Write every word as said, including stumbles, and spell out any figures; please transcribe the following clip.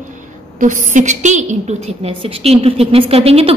तो sixty into thickness, sixty into thickness कर देंगे तो।